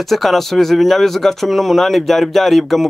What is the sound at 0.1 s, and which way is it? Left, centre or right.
Speech, centre.